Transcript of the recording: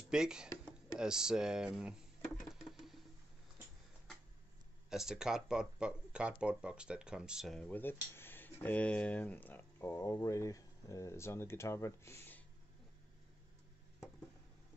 Big as the cardboard box that comes with it, or already is on the guitar, but.